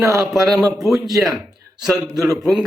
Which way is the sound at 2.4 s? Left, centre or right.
Centre.